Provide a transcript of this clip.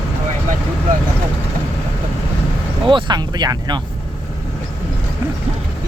เอาไว้มาจุดลอยกระทง โอ้ ทางปะตะยานแท้เนาะ